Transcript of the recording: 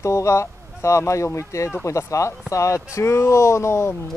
藤がさあ前を向いてどこに出すか。さあ中央の。